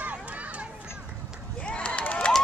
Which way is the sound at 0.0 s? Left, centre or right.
Right.